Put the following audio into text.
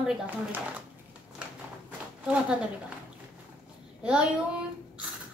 Ricas, son ricas. Son bastante ricas. Le doy un...